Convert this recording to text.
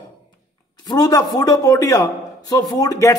Through the pseudopodia, so food gets